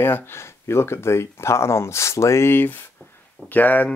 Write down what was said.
If you look at the pattern on the sleeve, again,